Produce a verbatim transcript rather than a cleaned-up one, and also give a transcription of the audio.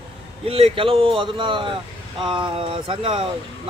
ಇಲ್ಲಿ ಕೆಲವು ಅದನ್ನು ಸಂಘ.